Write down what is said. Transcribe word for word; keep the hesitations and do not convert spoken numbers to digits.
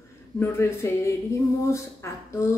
Nos referimos a todo.